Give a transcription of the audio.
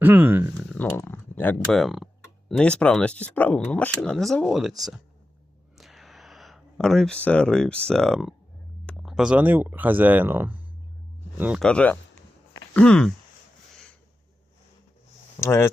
Ну, якби неісправності справив, ну, машина не заводиться. Рився, рився. Позвонив хазяїну. Він каже: